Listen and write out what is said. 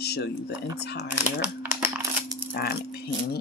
Show you the entire diamond painting.